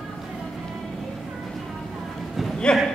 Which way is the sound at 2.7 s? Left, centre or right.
Centre.